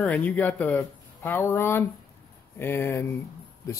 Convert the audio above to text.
And you got the power on and the